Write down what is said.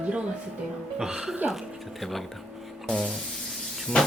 일어났을 때랑 신기하게. 진짜 대박이다. 주문.